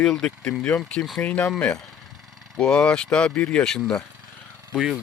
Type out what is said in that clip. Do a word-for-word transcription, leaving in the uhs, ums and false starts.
Yıl diktim diyorum, kimse inanmıyor. Bu ağaç daha bir yaşında. Bu yıl.